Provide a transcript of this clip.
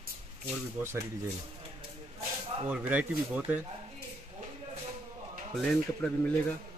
और भी बहुत सारी डिजाइन है और वैरायटी भी बहुत है। प्लेन कपड़ा भी मिलेगा।